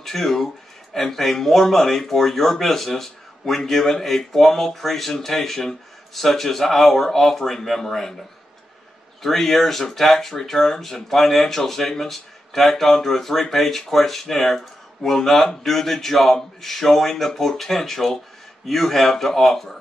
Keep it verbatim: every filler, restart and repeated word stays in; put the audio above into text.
To and pay more money for your business when given a formal presentation such as our offering memorandum. Three years of tax returns and financial statements tacked onto a three-page questionnaire will not do the job showing the potential you have to offer.